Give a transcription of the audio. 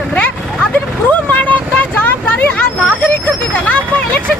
ಅಂದ್ರೆ ಅದನ್ನ ಪ್ರೂವ್ ಮಾಡುವಂತ ಜವಾಬ್ದಾರಿ ಆ ನಾಗರಿಕರದಿದೆ. ನಾವೊಬ್ಬ ಎಲೆಕ್ಷನ್.